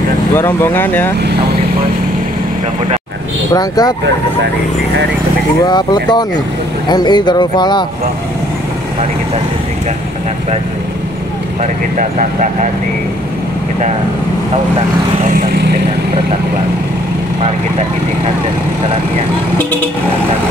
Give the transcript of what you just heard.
Dua rombongan ya. Berangkat dua peleton MI Darul Falah. Mari kita sucikan dengan baju, mari kita tata hati, kita tautan dengan persatuan. Mari kita isi hati Islamiyah.